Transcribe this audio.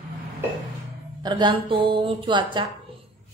Tergantung cuaca.